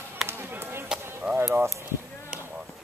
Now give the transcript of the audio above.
All right, Austin.